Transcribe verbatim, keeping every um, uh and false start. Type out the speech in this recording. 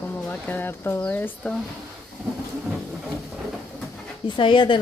Cómo va a quedar todo esto. Isaías de